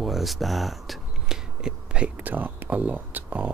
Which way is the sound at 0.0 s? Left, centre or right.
Centre.